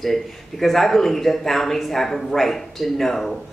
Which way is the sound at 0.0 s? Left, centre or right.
Centre.